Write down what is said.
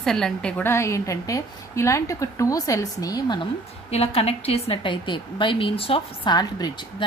Cell అంటే కూడా ఏంటంటే ఇలాంటి ఒక టూ సెల్స్ని మనం ఇలా కనెక్ట్ చేసినట్టయితే by means of salt bridge.